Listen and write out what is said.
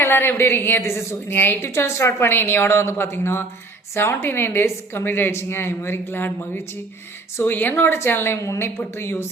எல்லாரும் எப்படி இருக்கீங்க? This is Sukanya. YouTube channel start பண்ணி இன்னையோட வந்து பார்த்தீங்கன்னா 79 டேஸ் கம்ப்ளீட் ஆயிடுச்சுங்க. I am very glad, மகிழ்ச்சி. ஸோ என்னோட சேனலை முன்னை பற்றி யோசி.